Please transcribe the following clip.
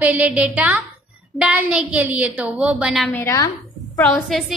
पहले डेटा डालने के लिए। तो वो बना मेरा प्रोसेसिंग।